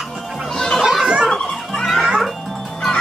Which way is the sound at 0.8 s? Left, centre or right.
Centre.